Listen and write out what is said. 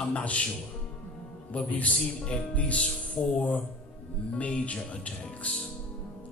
I'm not sure. But we've seen at least 4 major attacks.